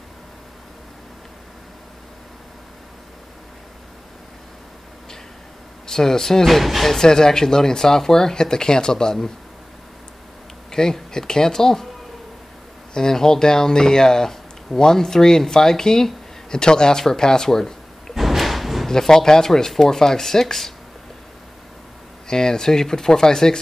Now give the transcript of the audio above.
So as soon as it says actually loading software, hit the cancel button. Okay, hit cancel, and then hold down the 1, 3, and 5 key until it asks for a password. The default password is 456, and as soon as you put 456,